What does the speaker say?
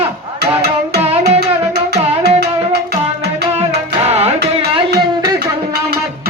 நலம் தானே நலம் தானே நலம் தானே நலம். நான் என்று சொன்ன.